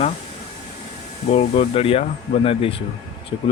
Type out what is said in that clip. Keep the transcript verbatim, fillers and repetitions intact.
ગોળ ગોળ દળિયા બનાવી દઈશું.